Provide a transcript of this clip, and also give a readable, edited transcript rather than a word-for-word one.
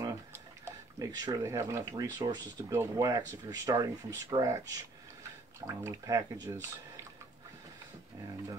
To make sure they have enough resources to build wax if you're starting from scratch with packages. And